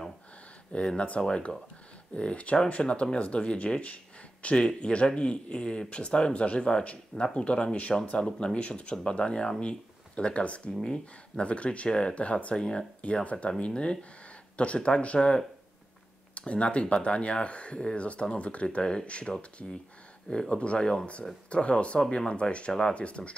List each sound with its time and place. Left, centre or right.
0.7 s speech: left
4.6 s speech: left
8.3 s speech: centre
8.5 s speech: left
10.8 s speech: centre
11.4 s speech: left
11.9 s speech: centre
12.2 s speech: left
12.5 s speech: left
13.0 s speech: left
22.7 s speech: centre
22.9 s speech: left